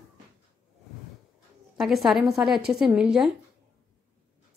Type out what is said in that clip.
ताकि सारे मसाले अच्छे से मिल जाए।